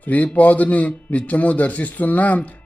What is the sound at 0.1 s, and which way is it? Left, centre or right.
Speech, left.